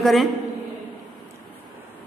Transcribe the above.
करें।